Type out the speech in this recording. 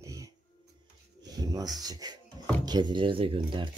Yiyeyim azıcık. Kedileri de gönderdim.